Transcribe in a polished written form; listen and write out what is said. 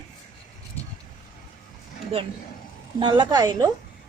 ఇదిగోండి నల్లకాయలు.